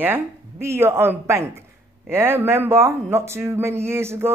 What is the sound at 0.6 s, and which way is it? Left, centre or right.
Speech, right.